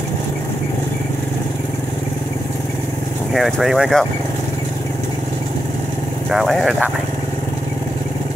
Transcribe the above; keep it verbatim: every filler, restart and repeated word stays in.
Okay, which way you wanna go? That way or that way?